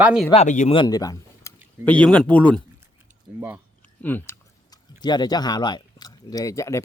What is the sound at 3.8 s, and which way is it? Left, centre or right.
Speech, centre.